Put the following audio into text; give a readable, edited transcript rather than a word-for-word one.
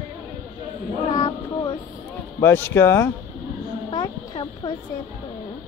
Karpuz. Başka? Bak karpuz yapıyorum.